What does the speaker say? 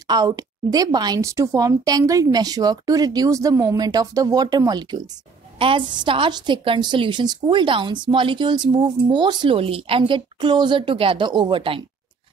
Out, they bind to form tangled meshwork to reduce the movement of the water molecules. As starch thickened solutions cool down, molecules move more slowly and get closer together over time.